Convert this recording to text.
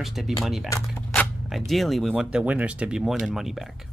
To be money back. Ideally, we want the winners to be more than money back.